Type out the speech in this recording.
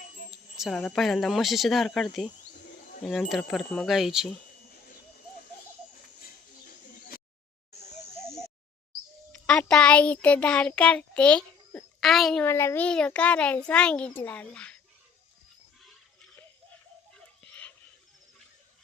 चला, आता पहिल्यांदा म्हशीची धार काढते आणि नंतर परत मग गाईची. आता आई इथे धार करते. आईने मला व्हिडिओ करायला सांगितला.